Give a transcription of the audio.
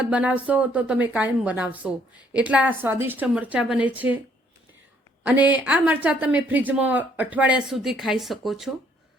બનાવશો તો તમે કાયમ બનાવશો, એટલા સ્વાદિષ્ટ મરચાં બને છે. અને આ મરચાં તમે ફ્રીજમાં અઠવાડિયા સુધી ખાઈ શકો છો.